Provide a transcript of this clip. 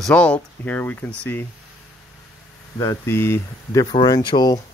Result, here we can see that the differential